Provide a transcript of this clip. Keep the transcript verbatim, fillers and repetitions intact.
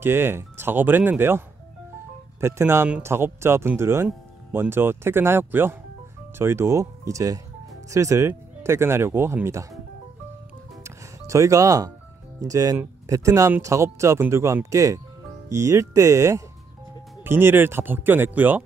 함께 작업을 했는데요. 베트남 작업자분들은 먼저 퇴근하였고요. 저희도 이제 슬슬 퇴근하려고 합니다. 저희가 이제 베트남 작업자분들과 함께 이 일대에 비닐을 다 벗겨냈고요.